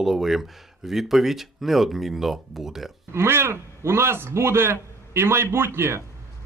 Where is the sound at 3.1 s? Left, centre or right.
Right.